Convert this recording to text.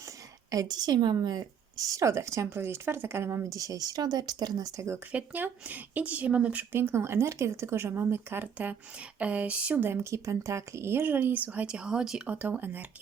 Dzisiaj mamy środę, chciałam powiedzieć czwartek, ale mamy dzisiaj środę, 14 kwietnia i dzisiaj mamy przepiękną energię, dlatego że mamy kartę siódemki pentakli. I jeżeli, słuchajcie, chodzi o tą energię,